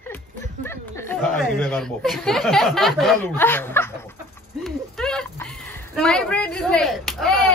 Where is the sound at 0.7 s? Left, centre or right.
Centre.